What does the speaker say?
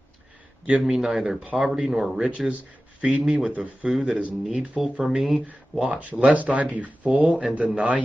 Give me neither poverty nor riches. Feed me with the food that is needful for me. Watch, lest I be full and deny